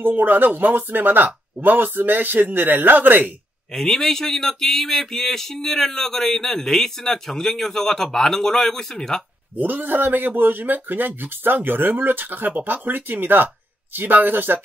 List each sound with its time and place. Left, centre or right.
0.0 s speech: right
3.7 s a sound: centre
9.6 s speech: right